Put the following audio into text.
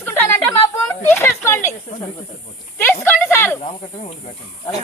తీసుకుంటానంటే మా భూమి తీసేసుకోండి, తీసుకోండి సార్.